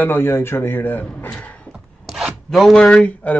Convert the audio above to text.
I know you ain't trying to hear that. Don't worry, I